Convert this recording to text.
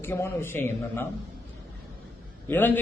முக்கியமான விஷயம் என்னன்னா, இலங்கை.